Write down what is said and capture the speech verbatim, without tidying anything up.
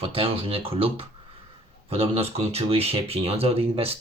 Potężny klub. Podobno skończyły się pieniądze od inwestorów.